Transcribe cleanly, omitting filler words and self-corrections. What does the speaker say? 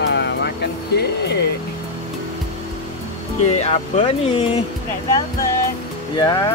Makan kek. Kek apa ni? Red velvet. Ya.